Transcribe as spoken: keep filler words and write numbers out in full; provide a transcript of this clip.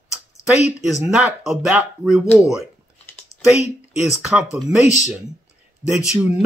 Faith is not about reward. Faith is confirmation that you